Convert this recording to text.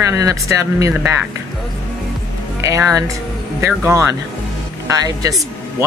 Around and ended up stabbing me in the back. And they're gone. I just